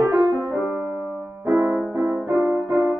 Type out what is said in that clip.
(no speech)